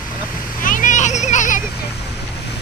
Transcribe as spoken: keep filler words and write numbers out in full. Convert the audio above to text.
ఆయన.